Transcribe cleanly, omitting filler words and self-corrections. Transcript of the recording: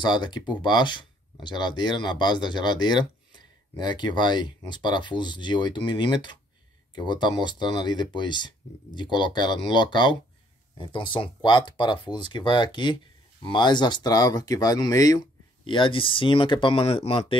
Usada aqui por baixo, na geladeira, na base da geladeira, né? Aqui vai uns parafusos de 8 milímetros, que eu vou estar mostrando ali depois de colocar ela no local. Então são 4 parafusos que vai aqui, mais as travas que vai no meio e a de cima que é para manter.